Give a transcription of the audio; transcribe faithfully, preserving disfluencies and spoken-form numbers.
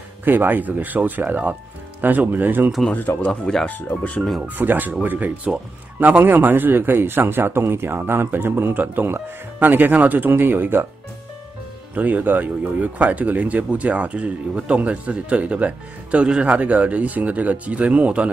可以把椅子给收起来的啊。但是我们人生通常是找不到副驾驶，而不是没有副驾驶的位置可以坐。那方向盘是可以上下动一点啊，当然本身不能转动了。那你可以看到这中间有一个，这里有一个有有有一块这个连接部件啊，就是有个洞在这里，这里对不对？这个就是它这个人形的这个脊椎末端的。